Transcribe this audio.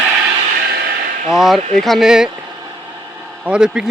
আর এখানে আমাদের পিকনিক।